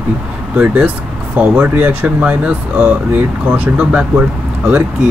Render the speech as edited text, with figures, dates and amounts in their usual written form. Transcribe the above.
तो it is forward reaction minus rate constant of backward. अगर के।